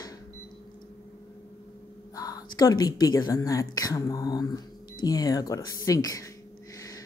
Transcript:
Oh, it's got to be bigger than that. Come on. Yeah, I've got to think.